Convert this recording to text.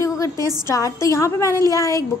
को करते हैं स्टार्ट। तो यहाँ पे मैंने लिया है एक बुक।